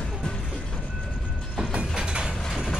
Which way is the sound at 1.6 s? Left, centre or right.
Centre.